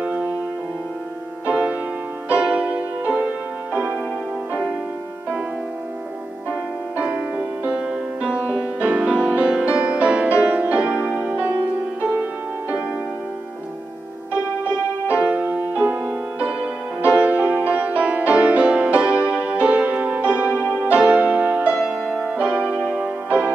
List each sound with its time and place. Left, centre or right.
0.0 s music: centre
1.5 s music: centre
7.0 s music: centre
15.1 s music: centre